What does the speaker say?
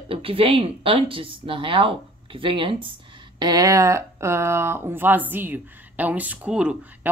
O que vem antes, na real, o que vem antes é um vazio, é um escuro, é